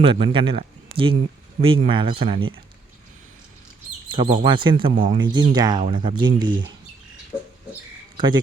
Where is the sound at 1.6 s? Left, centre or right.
Right.